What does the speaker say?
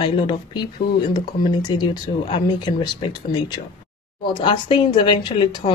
By a lot of people in the community due to her meek and respect for nature. But as things eventually turned